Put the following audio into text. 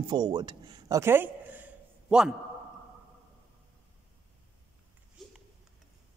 Forward. Okay? 1.